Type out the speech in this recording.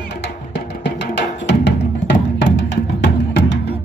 (no speech)